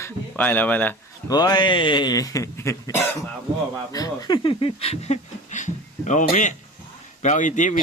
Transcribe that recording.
ไปแล้ว ไปแล้ว โอ้ย บาปบ่ บาปบ่ โอ้ มี ไปเอาอีติ๊บ